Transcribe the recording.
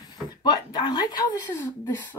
But I like how this is this.